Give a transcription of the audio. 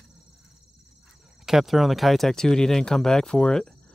I kept throwing the Keitech too, and he didn't come back for it.